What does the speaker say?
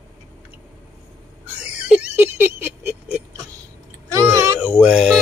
Ouais.